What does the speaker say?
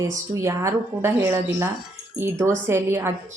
Taste. ಯಾರೂ ಕೂಡ ಹೇಳೋದಿಲ್ಲ ಈ ದೋಸೆಯಲ್ಲಿ ಅಕ್ಕಿ.